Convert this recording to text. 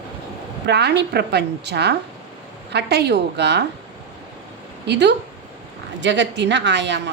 ಪ್ರಾಣಿ ಪ್ರಪಂಚ, ಹಠಯೋಗ, ಇದು ಜಗತ್ತಿನ ಆಯಾಮ.